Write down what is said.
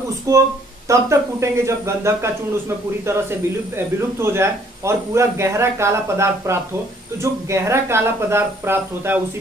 उसको तब तक कूटेंगे जब गंधक का चूर्ण उसमें पूरी तरह से विलुप्त हो जाए और पूरा गहरा काला पदार्थ प्राप्त हो। तो जो गहरा काला पदार्थ प्राप्त होता है उसी